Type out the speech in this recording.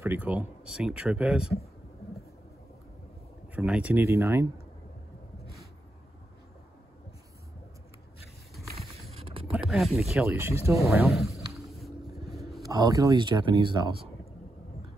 Pretty cool. St. Tropez from 1989. Whatever happened to Kelly? Is she still around? Oh, look at all these Japanese dolls.